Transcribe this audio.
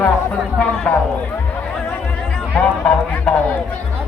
น้องเบิ่งความเบา ความเบาอีเบา